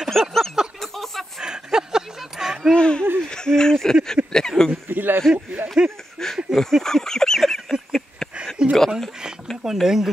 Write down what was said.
Pilay mo, pilay. Con. Con.